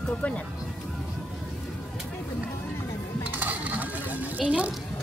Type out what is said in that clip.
Coconut. Ino?